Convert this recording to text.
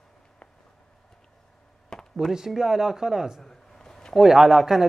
Bunun için bir alaka lazım. O alaka.